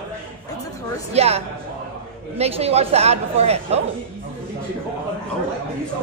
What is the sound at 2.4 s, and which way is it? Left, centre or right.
A woman's voice, right.